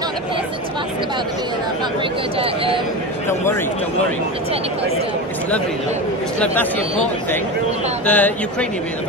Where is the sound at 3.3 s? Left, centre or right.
Centre.